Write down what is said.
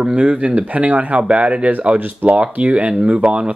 Removed, and depending on how bad it is, I'll just block you and move on with